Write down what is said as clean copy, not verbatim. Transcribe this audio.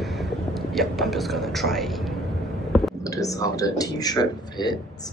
Yep, I'm just gonna try. This is how the t-shirt fits.